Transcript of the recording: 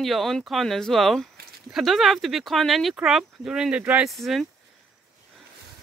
Your own corn as well. It doesn't have to be corn, any crop during the dry season.